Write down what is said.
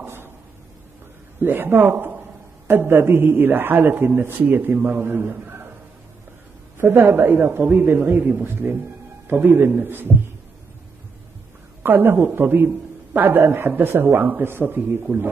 الإحباط أدى به إلى حالة نفسية مرضية، فذهب إلى طبيب غير مسلم، طبيب نفسي. قال له الطبيب بعد أن حدثه عن قصته كلها.